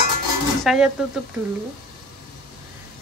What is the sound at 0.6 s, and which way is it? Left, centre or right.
Speech, centre.